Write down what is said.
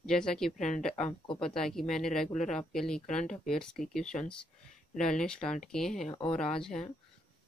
जैसा कि फ्रेंड आपको पता है कि मैंने रेगुलर आपके लिए करंट अफेयर्स के क्वेश्चंस डालने स्टार्ट किए हैं और आज है।